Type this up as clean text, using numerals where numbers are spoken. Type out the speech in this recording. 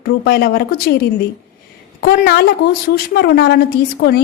రూపాయల వరకు చేరింది. కొన్నాళ్లకు సూక్ష్మ రుణాలను తీసుకొని.